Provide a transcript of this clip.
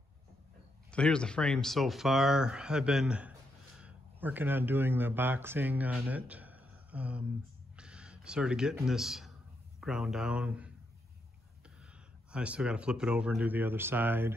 So here's the frame so far. I've been working on doing the boxing on it. Started getting this ground down. I still got to flip it over and do the other side.